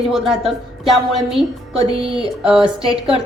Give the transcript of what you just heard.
होत राहतं, त्यामुळे मी कधी स्ट्रेट करते.